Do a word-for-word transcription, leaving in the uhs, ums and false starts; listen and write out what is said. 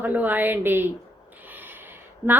Hello, hi అండి. నా.